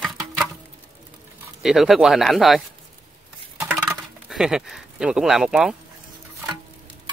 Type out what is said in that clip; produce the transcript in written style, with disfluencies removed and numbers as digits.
Chỉ thưởng thức qua hình ảnh thôi. Nhưng mà cũng là một món.